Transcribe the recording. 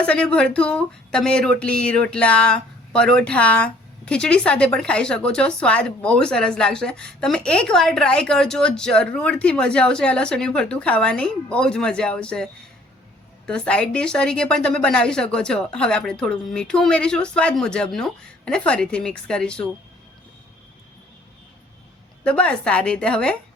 લસણિયું ભરથું તમે રોટલી, રોટલા, પરોઠા, ખીચડી સાથે પણ ખાઈ શકો છો. સ્વાદ બહુ સરસ લાગશે. તમે એકવાર ટ્રાય કરજો, જરૂરથી મજા આવશે. આ લસણિયું ભરથું ખાવાની બહુ જ મજા આવશે. તો સાઈડ ડિશ તરીકે પણ તમે બનાવી શકો છો. હવે આપણે થોડું મીઠું ઉમેરીશું સ્વાદ મુજબનું અને ફરીથી મિક્સ કરીશું. તો બસ, આ રીતે હવે.